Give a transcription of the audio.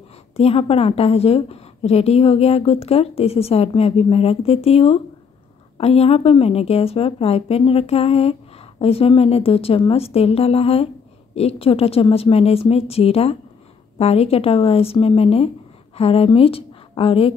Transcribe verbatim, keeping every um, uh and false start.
तो यहाँ पर आटा है जो रेडी हो गया गूँथ कर, तो इसे साइड में अभी मैं रख देती हूँ। और यहाँ पर मैंने गैस पर फ्राई पैन रखा है और इसमें मैंने दो चम्मच तेल डाला है। एक छोटा चम्मच मैंने इसमें जीरा बारीक कटा हुआ है, इसमें मैंने हरा मिर्च और एक।